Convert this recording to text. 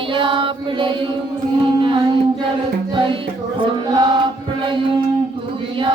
பிழையும் அஞ்செழுத்தை சொல்லா பிழையும் துதியா.